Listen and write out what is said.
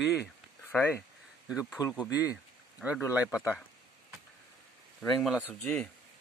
Fry, etu phul kobi, aru etu lai pata, rengma la sabji.